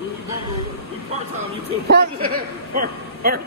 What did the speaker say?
We part-time YouTubers. Part.